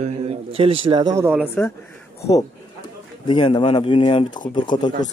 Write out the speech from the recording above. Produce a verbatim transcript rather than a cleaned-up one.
Kelishiladi, xudo xolasa. Xo'p. Deganda mana buni ham bitta bir qator.